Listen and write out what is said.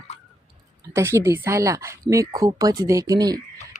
तशी दिसायला मी खूपच देखणी.